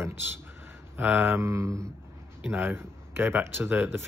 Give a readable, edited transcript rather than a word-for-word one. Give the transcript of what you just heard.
You know, go back to the